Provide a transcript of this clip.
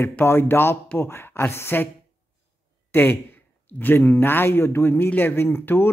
Poi dopo, al 7 gennaio 2021,